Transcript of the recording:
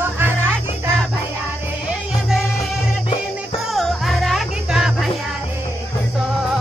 अरागिका भैया रे, एन्देर बीनको अरागिका भैया रे,